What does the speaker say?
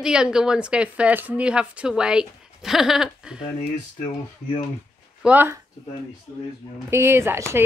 The younger ones go first and you have to wait. Tabeni is still young. What? Tabeni still is young. He is actually.